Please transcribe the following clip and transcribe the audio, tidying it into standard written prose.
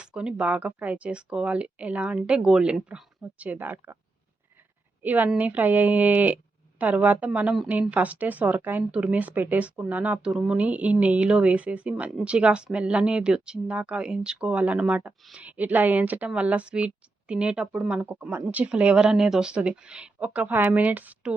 వేసుకొని బాగా ఫ్రై చేసుకోవాలి. ఎలా అంటే గోల్డెన్ బ్రౌన్ వచ్చేదాకా. ఇవన్నీ ఫ్రై అయ్యే తర్వాత నేను ఫస్టే సొరకాయని తురిమేసి పెట్టేసుకున్నాను. ఆ తురుముని ఈ నెయ్యిలో వేసేసి మంచిగా స్మెల్ అనేది వచ్చిందాకా వేయించుకోవాలన్నమాట. ఇట్లా వేయించటం వల్ల స్వీట్ తినేటప్పుడు మనకు ఒక మంచి ఫ్లేవర్ అనేది వస్తుంది. ఒక 5 మినిట్స్ 2.